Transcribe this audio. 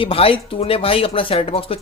भाई तूने भाई अपना सेट बॉक्स को।